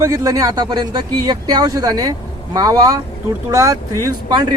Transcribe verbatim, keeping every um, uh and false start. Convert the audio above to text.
बघितलं नाही आतापर्यंत की एकट्या औषधाने मावा, तुडतुडा, थ्रिप्स, पांढरी.